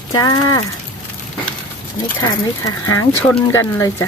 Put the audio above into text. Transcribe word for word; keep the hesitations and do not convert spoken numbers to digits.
จ้า นี่ค่ะนี่ค่ะ หางชนกันเลยจ้ะ